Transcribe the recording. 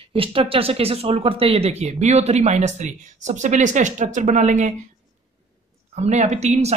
Structure से कैसे solve करते हैं ये देखिए, BO3 -3। सबसे पहले इसका स्ट्रक्चर बना लेंगे। हमने यहाँ पे तीन।